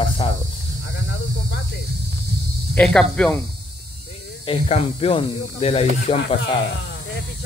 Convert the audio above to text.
Pasados. Ha ganado un combate. Es campeón. Es campeón de la edición pasada.